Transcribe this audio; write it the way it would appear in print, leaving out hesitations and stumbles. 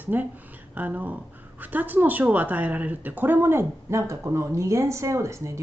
ね。2つの賞を与えられるって、これもね、なんかこの二元性をですね。